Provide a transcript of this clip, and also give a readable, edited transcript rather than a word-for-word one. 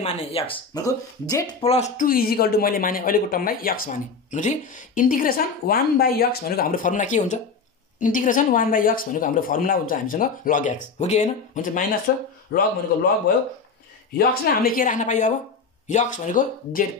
माने यक्स भनेको z plus 2 is equal to मैले माने अहिलेको टर्मलाई यक्स माने। भनेपछि integration 1 by x भनेको हाम्रो फर्मुला के हुन्छ? Integration 1 by x भनेको हाम्रो फर्मुला हुन्छ हामीसँग लग एक्स हो कि होइन? हुन्छ, माइनस छ, लग भनेको लग भयो। यक्समा हामीले के राख्न पाइयो अब? यक्स भनेको जेड।